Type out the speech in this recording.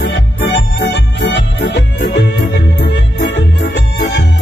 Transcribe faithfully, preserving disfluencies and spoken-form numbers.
(no speech)